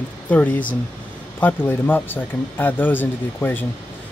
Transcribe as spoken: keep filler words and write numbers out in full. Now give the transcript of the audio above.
thirties and populate them up so I can add those into the equation.